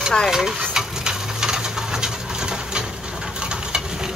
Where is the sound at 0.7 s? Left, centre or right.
Right.